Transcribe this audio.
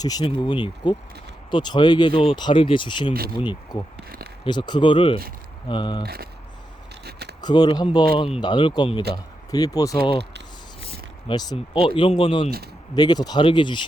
주시는 부분이 있고 또 저에게도 다르게 주시는 부분이 있고, 그래서 그거를 한번 나눌 겁니다. 빌립보서 말씀, 이런 거는 내게 더 다르게 주시.